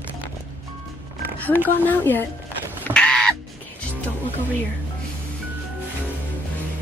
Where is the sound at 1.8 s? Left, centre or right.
Left.